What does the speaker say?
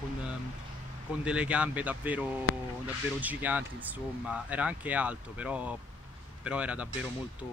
con delle gambe davvero, davvero giganti, insomma, era anche alto, però era davvero molto,